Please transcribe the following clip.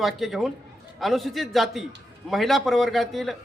वाक्य घेऊन अनुसूचित जाती महिला प्रवर्गातील.